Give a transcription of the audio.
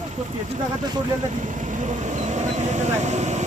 तो त्याची जागा तर सोडलेली नाही, तुम्ही बघा केलेलं आहे.